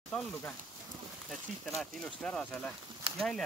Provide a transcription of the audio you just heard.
Talluge, et siit te näete ilusti ära selle jälje.